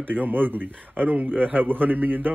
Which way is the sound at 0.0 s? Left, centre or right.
Right.